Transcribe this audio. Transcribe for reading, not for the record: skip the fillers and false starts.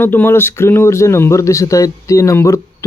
तुम्हाला स्क्रीनवर जे नंबर दिसत आहेत ते नंबर.